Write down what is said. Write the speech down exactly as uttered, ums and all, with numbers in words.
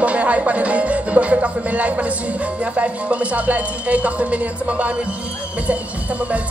But me hype on the beat. Me go fake off me life on the street. Me a five feet, but me sharp like teeth. Hey, coffee me name, so my band with heat. Me take the heat and me melt.